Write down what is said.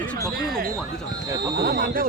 지금 밖으로 넘어오면 안 되잖아요. 네, 밖으로 넘어오면 안 되죠.